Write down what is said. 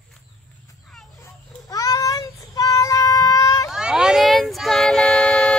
Orange color. Orange color.